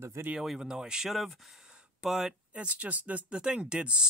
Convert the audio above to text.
The video, even though I should have. But it's just, the thing did